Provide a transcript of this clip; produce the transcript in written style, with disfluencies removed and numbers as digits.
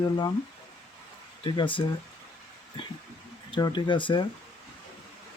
দিলাম, ঠিক আছে, এটাও ঠিক আছে।